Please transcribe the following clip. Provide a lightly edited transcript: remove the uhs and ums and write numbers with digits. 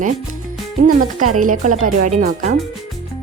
ഇനി നമുക്ക് കറിയിലേക്കുള്ള പരിപാടി നോക്കാം.